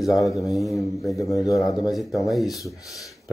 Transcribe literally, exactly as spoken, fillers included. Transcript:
Também, bem melhorada, mas então é isso.